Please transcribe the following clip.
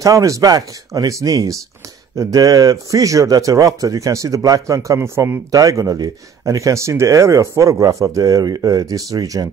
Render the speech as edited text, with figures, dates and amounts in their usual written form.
Town is back on its knees. The fissure that erupted, you can see the black line coming from diagonally, and you can see in the aerial photograph of the area, this region.